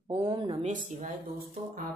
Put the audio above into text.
ओम नमः शिवाय। दोस्तों, आप।